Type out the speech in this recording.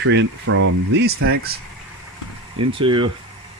Nutrient from these tanks into